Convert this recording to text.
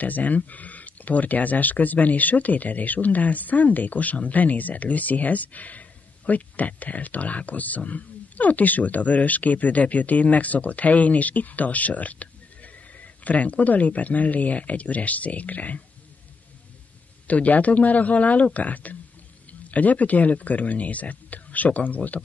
Ezen portyázás közben, és sötétedés után szándékosan benézett Lucyhez, hogy Teddel találkozzon. Ott is ült a vörös képű deputy megszokott helyén, és itta a sört. Frank odalépett melléje egy üres székre. Tudjátok már a halál okát? A deputy előbb körülnézett. Sokan voltak.